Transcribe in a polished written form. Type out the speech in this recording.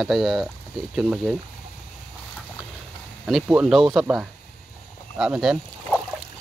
ទៅអតិថិជនរបស់យើងអានេះពួកឥណ្ឌូសុទ្ធបាទអត់មែនទេ។